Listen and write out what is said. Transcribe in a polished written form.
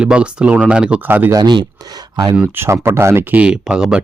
భయభక్తులు ఉండడానికి కాదు, కానీ ఆయనను చంపటానికి పగబట్టి.